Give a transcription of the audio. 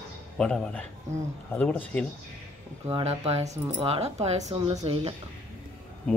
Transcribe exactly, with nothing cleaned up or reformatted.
வடை வடை ம் அது கூட செய்யல. வடை பாயசம், வடை பாயசம்லாம் செய்யல.